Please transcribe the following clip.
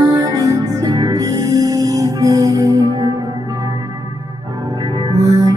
Wanted to be there.